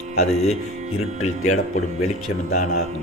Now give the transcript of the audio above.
அது இருட்டில் தேடப்படும் வெளிச்சம்தான் ஆகும்.